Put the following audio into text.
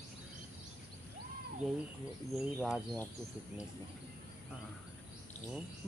यही राज है आपके फिटनेस का। हाँ। हम्म?